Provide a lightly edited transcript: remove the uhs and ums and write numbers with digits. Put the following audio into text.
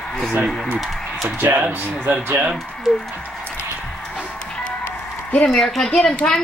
It's like jabs. Is that a jab? Get him, Erica. Get him. Time.